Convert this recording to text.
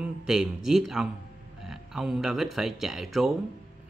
Tìm giết ông. Ông David phải chạy trốn.